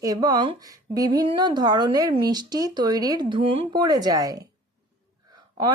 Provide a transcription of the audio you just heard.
এবং বিভিন্ন ধরনের মিষ্টি তৈরির ধুম পড়ে যায়।